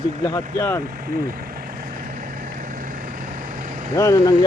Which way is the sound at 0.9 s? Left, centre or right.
Right.